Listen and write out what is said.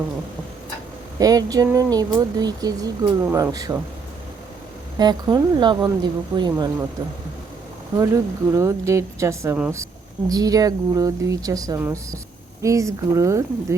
এর জন্য নিব 2 কেজি গরু মাংস। এখন লবণ দিব পরিমাণ মতো, হলুদ গুঁড়ো 1.5 চা চামচ, জিরা গুঁড়ো 2 চা চামচ, মরিচ গুঁড়ো 2।